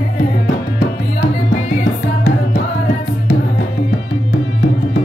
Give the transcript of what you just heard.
(no speech)